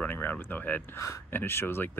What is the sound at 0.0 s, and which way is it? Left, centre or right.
Speech, left.